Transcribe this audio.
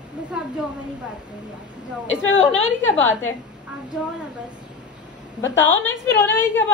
बस आप जाओ, मैं नहीं बात कर रही, आप जाओ। इसमें रोने वाली क्या बात है? आप जाओ ना बस। बताओ ना, इसमें रोने वाली क्या बात?